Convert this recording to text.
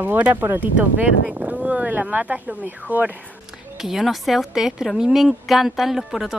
Sabor a porotito verde crudo de la mata es lo mejor. Que yo no sé a ustedes, pero a mí me encantan los porotos.